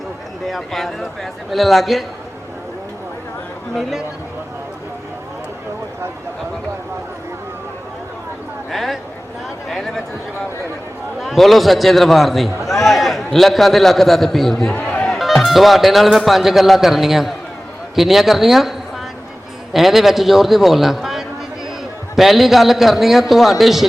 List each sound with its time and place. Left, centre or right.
0.4 s a man's voice: centre
3.8 s a man's voice: centre
8.7 s a man's voice: centre
11.2 s a man's voice: centre
14.8 s music: centre
15.0 s a man's voice: centre
19.7 s a man's voice: centre